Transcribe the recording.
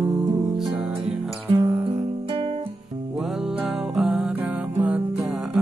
Sayang. Walau arah mata.